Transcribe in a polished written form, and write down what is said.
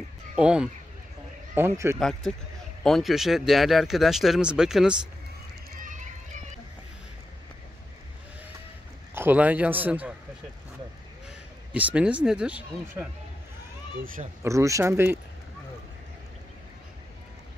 10. 10 köşe baktık. 10 köşe değerli arkadaşlarımız bakınız. Kolay gelsin. Merhaba, teşekkürler. İsminiz nedir? Ruşen. Ruşen. Ruşen Bey. Evet.